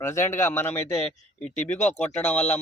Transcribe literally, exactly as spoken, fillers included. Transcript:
ప్రజెంట్గా మనమైతే ఈ టిబికో కొట్టడం వల్ల.